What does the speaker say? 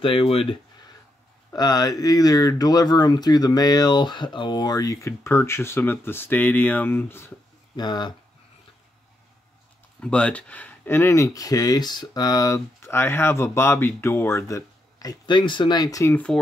They would either deliver them through the mail or you could purchase them at the stadiums. But in any case, I have a Bobby Doerr that I think's a 1940.